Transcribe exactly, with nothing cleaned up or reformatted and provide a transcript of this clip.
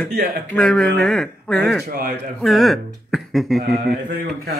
Yeah, okay, well, I've tried and failed. Uh, if anyone can.